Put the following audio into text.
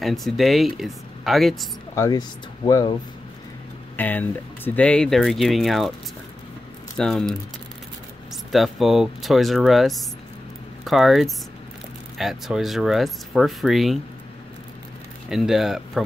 And today is August 12th, and today they were giving out some Stufful Toys R Us cards at Toys R Us for free in the